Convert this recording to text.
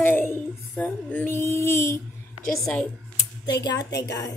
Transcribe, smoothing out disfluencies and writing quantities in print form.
Me. Just say, thank God, thank God.